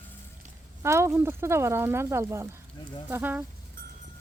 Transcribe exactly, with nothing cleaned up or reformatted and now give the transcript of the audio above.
Aa, o fındıkta da var, onlar da al bağlı. Nerede? Daha.